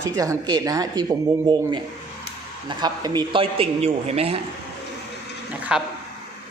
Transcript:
ชิกจะสังเกตนะฮะที่ผมวงๆเนี่ย นะครับ จะมีต้อยติ่งอยู่เห็นไหมฮะ นะครับ